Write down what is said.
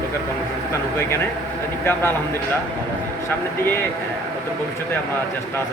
লোকের কর্মসংস্থান হোক এখানে। এদিক দিয়ে আমরা আলহামদুলিল্লাহ ভালো আছি। সামনের দিকে অদূর ভবিষ্যতে আমরা চেষ্টা আছে।